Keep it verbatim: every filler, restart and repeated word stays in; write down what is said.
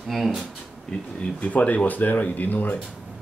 Mm. It, it, before that it was there, right? You didn't know, right?